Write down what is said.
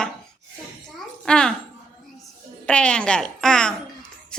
ಹಾಂ, ಟ್ರಯಾಂಗಲ್. ಹಾಂ.